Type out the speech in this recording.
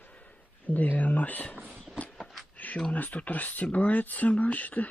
Дивимось, що у нас тут розстібається, бачите?